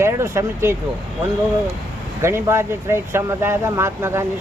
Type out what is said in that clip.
ಎರಡು ಸಮಿತಿ ಇದ್ವು. ಒಂದು ಗಣಿಬಾಧಿತ ರೈತ ಸಮುದಾಯದ ಮಹಾತ್ಮ ಗಾಂಧಿ.